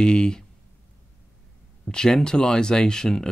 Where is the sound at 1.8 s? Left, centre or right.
Centre.